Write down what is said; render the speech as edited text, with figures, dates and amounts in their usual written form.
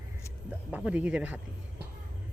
বাবা রেগে যাবে হাতি।